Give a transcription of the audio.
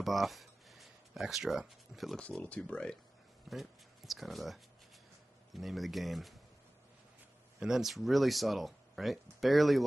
Off extra if it looks a little too bright, right? It's kind of the name of the game. And then it's really subtle, right? Barely.